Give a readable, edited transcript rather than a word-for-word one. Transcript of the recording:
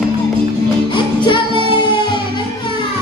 ¡Échale! ¡Venga!